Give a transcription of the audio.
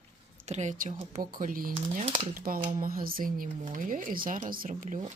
Третього покоління. Придбала в магазині Мойо і зараз зроблю.